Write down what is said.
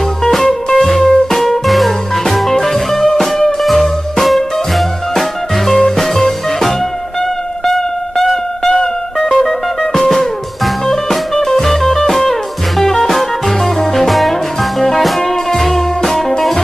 (no speech)